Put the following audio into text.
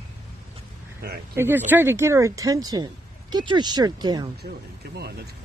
All right. I just trying to get her attention. Get your shirt down. Come on, let's.